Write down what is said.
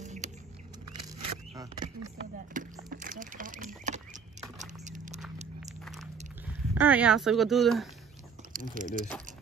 Huh? All right, you all. So we're going to do the. Let me take this.